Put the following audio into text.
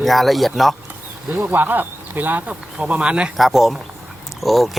งานละเอียดเนาะ เดือนกว่าๆก็เวลาก็พอประมาณนะ ครับผม โอเค